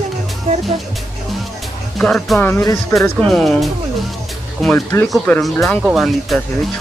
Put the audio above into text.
Carpa. Carpa, mire, pero es como el plico, pero en blanco, bandita. Se ve.